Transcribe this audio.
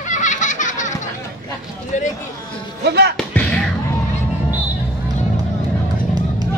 Bapak.